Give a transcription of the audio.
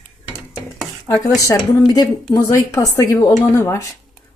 Arkadaşlar, bunun bir de mozaik pasta gibi olanı var.